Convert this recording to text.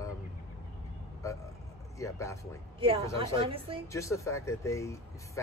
Yeah, baffling. Yeah, because I was like, honestly, just the fact that they